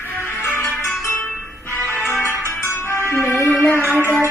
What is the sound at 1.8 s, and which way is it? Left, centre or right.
Music, left.